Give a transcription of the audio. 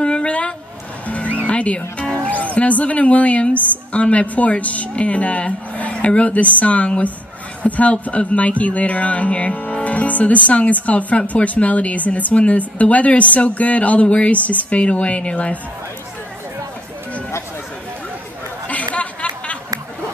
Remember that? I do. And I was living in Williams on my porch, and I wrote this song with help of Mikey later on here. So this song is called Front Porch Melodies, and it's when the weather is so good, all the worries just fade away in your life.